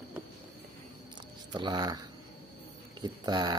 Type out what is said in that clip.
Setelah kita